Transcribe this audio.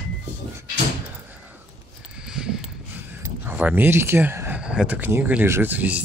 В Америке эта книга лежит везде.